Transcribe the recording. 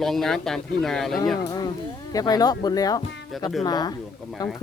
ลองน้ำตามทุ่งนาอะไรเงี้ย เออแกไปเลาะบนแล้ว แกก็เดิน กับหมา เลาะอยู่กับหมา กลาง